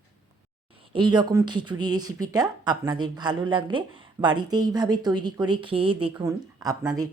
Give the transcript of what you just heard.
এই রকম খিচুড়ি রেসিপিটা আপনাদের ভালো লাগলে বাড়িতে এইভাবে তৈরি করে খেয়ে দেখুন, আপনাদের।